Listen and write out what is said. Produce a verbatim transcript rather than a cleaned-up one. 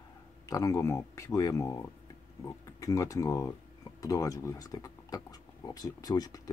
다른 거 뭐 피부에 뭐 뭐 균 같은 거 묻어가지고 했을 때 딱 없애고 싶을 때.